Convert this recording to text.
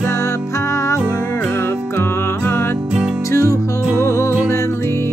The power of God to hold and lead.